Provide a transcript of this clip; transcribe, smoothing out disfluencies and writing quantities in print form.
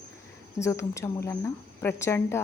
जो तुमच्या मुलांना प्रचंड.